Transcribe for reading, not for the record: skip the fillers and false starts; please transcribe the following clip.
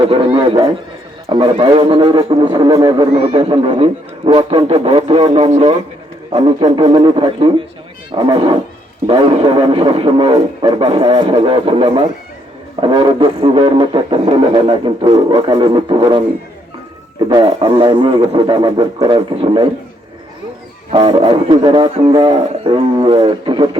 করে নিয়ে যায়। আমার ভাই মনে এরকমই ছিল, মেজর মেহেদী হাসান রবি। ও অত্যন্ত ভদ্র, নম্র। আমি ক্যান্টনমেন্টে থাকি, আমার ভাই হিসেবে আমি সবসময় ওর বাসায় আসা যাওয়া ছিল আমার। আমি ওর দেখছি যে ওর মতো একটা ছেলে হয় না, কিন্তু অকালে মৃত্যুবরণ এটা আল্লাহ নিয়ে গেছে, এটা আমাদের করার কিছু নেই। আর আজকে যারা তোমরা এই টিকিট।